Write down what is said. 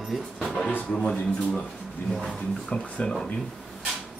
Is it? But this groomer didn't do lah. Didn't do. Come stand up again.